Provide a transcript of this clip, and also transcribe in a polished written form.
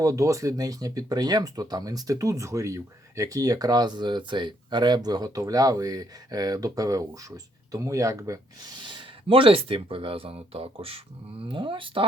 Дослідне їхнє підприємство, там інститут згорів, який якраз цей РЕБ виготовляв і до ПВО щось. Тому якби. Може, і з тим пов'язано також. Ну, ось так.